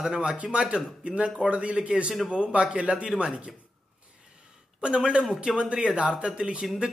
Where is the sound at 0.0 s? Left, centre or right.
Centre.